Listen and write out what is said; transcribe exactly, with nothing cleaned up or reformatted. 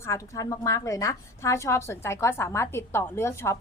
ค้าทุกท่านมากๆเลยนะ ถ้าชอบสนใจก็สามารถติดต่อเลือกช็อป